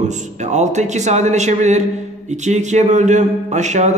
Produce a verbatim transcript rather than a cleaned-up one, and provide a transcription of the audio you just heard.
E altı iki sadeleşebilir. iki ikiye böldüm. Aşağıda.